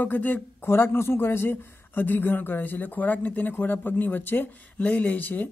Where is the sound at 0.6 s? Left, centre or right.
Left.